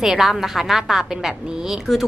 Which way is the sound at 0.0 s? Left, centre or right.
Centre.